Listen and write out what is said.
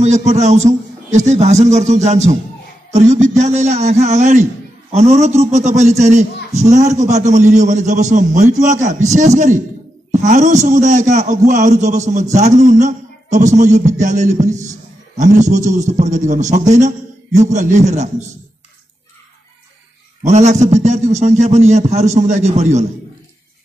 एकपल्ट आउँछौँ, यस्तै भाषण गर्छौँ, जान्छौँ। तर यो विद्यालयलाई आँखा अगाडि अनवरत रूपमा तपाईँले चाहिने सुधारको बाटोमा लिने हो भने जबसम्म मैटुवाका विशेष गरी थारू समुदायका अगुवाहरू जबसम्म जाग्नुहुन्न तबसम्म यो विद्यालयले पनि हामीले सोचेको जस्तो प्रगति गर्न सक्दैन। यो कुरा लेखेर राख्नुहोस्। मलाई लाग्छ विद्यार्थीको सङ्ख्या पनि यहाँ थारू समुदायकै बढी होला।